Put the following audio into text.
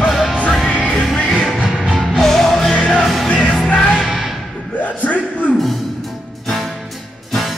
Poetry and me, holding up this night, electric blue.